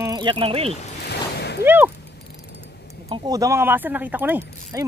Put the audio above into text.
Iyak ng reel. Ew! Mukhang kuda mga master, nakita ko na eh. Ayun.